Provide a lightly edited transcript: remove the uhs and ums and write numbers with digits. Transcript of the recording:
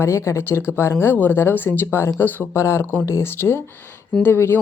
மாதிரியே கிடச்சிருக்கு பாருங்கள். ஒரு தடவை செஞ்சு பாருங்கள், சூப்பராக இருக்கும் டேஸ்ட்டு. இந்த வீடியோ.